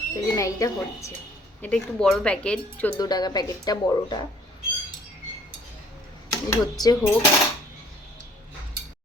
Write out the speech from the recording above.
তো এই যে ম্যাগিটা হচ্ছে, এটা একটু বড় প্যাকেট, 14 টাকা প্যাকেটটা, বড়টা হচ্ছে হোক।